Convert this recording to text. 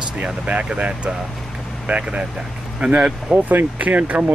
On the back of that deck. And that whole thing can come